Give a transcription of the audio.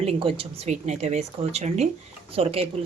ఇంకొంచెం స్వీట్ని అయితే వేసుకోవచ్చు అండి. సొరకాయ పులుసు.